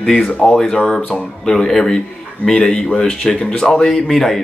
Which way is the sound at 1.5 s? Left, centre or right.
Centre.